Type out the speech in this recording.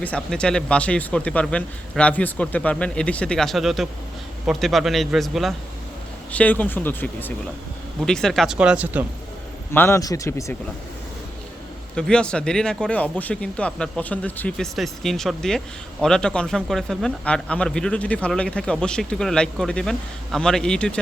Piece আপনি চাইলে বাসায় ইউজ করতে পারবেন, রাফ ইউজ করতে পারবেন, এদিক সেদিক আসা যাওয়াতেও পড়তে পারবেন এই ড্রেসগুলো। সেরকম সুন্দর থ্রি পিস এগুলো, বুটিক্সের কাজ করা আছে তো, মানানসই থ্রি পিস এগুলো। তো ভিউয়ার্সরা দেরি না করে অবশ্যই কিন্তু আপনার পছন্দের থ্রি পিসটা স্ক্রিনশট দিয়ে অর্ডারটা কনফার্ম করে ফেলবেন। আর আমার ভিডিওটা যদি ভালো লেগে থাকে অবশ্যই একটু করে লাইক করে দেবেন। আমার ইউটিউব।